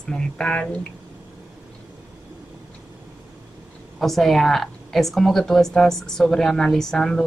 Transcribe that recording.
Mental. O sea, es como que tú estás sobreanalizando.